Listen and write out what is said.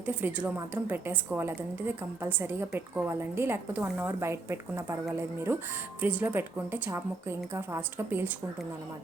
అయితే ఫ్రిడ్జ్లో మాత్రం పెట్టేసుకోవాలి. అదంటే కంపల్సరీగా పెట్టుకోవాలండి. లేకపోతే 1 అవర్ బయట పెట్టుకున్నా పర్వాలేదు. మీరు ఫ్రిడ్జ్లో పెట్టుకుంటే చేప ముక్క ఇంకా ఫాస్ట్గా పీల్చుకుంటుంది అనమాట.